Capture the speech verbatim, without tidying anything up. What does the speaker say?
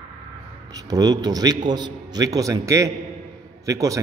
Pues productos ricos. ¿Ricos en qué? Ricos en